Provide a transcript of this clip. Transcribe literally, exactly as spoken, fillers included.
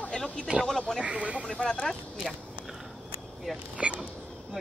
Él lo quita y luego lo pone, lo vuelve a poner para atrás. Mira. Mira.